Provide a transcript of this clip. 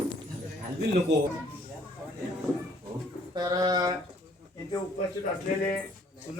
हलवील नको. तर इथे उपस्थित असलेले.